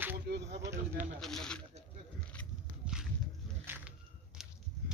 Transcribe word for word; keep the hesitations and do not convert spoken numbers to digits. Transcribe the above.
Özü haber.